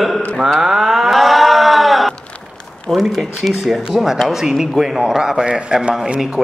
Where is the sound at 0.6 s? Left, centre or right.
Centre.